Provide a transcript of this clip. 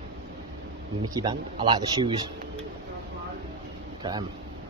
Mickey band. I like the shoes. Look at them.